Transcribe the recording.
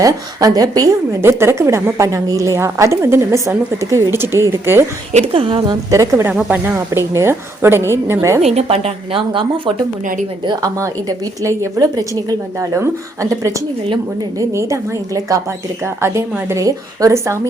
அந்த பியூன் வந்து திறக்க விடாமல் பண்ணாங்க இல்லையா, அது வந்து நம்ம சமூகத்துக்கு இடிச்சிட்டே இருக்கு. எதுக்காக அவன் திறக்க விடாமல் பண்ணா அப்படின்னு உடனே நம்ம என்ன பண்ணுறாங்கன்னா அவங்க அம்மா ஃபோட்டோ முன்னாடி வந்து அம்மா இந்த வீட்டில் எவ்வளோ பிரச்சனைகள் வந்தாலும் அந்த பிரச்சனைகள்ல முன்னு நீதாம்மா எங்களை காப்பாற்றிருக்கா. அதே மாதிரி ஒரு சாமி.